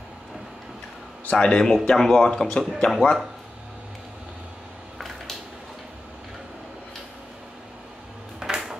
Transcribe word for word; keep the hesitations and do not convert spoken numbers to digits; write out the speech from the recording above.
Xài điện một trăm vôn, công suất một trăm oát.